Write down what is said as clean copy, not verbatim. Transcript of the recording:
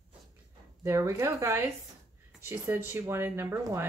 There we go, guys. She said she wanted number 1.